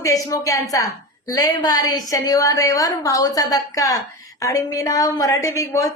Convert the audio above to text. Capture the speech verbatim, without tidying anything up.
देशमुख यांचा लय भारी शनिवार रविवार भाऊचा धक्का. आणि मी ना मराठी बिग बॉस.